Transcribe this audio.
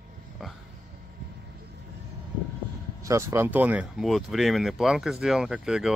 Сейчас фронтоны будут временной планкой сделаны, как я и говорил.